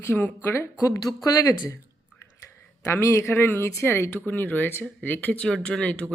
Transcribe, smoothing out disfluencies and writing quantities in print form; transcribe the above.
কি মুখ করে খুব দুঃখ লেগেছে। তা আমি এখানে নিয়েছি আর এইটুকুনি রয়েছে, রেখেছি ওর জন্য এইটুকু।